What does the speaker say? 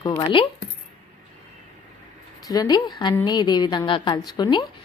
చూడండి, అన్నీ ఇదే విధంగా కాల్చుకొని.